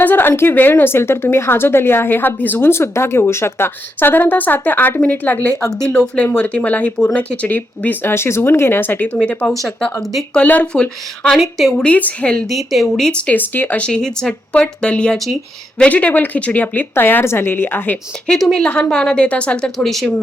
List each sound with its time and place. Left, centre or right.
0.0 s a woman's voice: left
9.5 s speech: centre
10.3 s speech: centre
11.3 s speech: centre
11.9 s speech: centre
12.5 s a woman's voice: centre; by 17.9 s left
18.3 s speech: centre